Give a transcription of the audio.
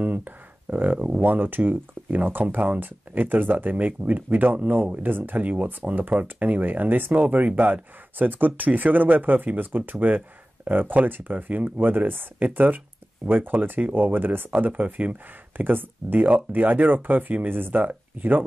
One or two, compound ittars that they make. We don't know. It doesn't tell you what's on the product anyway, and they smell very bad. So it's good to, if you're going to wear perfume, it's good to wear quality perfume, whether it's ittar, wear quality, or whether it's other perfume, because the idea of perfume is that you don't